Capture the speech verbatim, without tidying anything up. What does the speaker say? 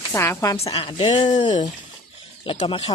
ษาความสะอาดเด้อ แล้วก็มาเข้า